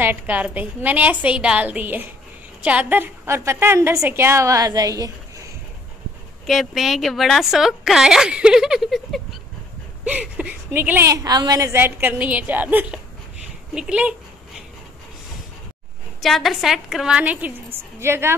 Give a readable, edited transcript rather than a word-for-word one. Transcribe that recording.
Set कर दे। मैंने ऐसे ही डाल दी है चादर, और पता है अंदर से क्या आवाज़ आई है? कहते हैं कि बड़ा शौक आया। निकले, अब मैंने सेट करनी है चादर। निकले। चादर सेट करवाने की जगह।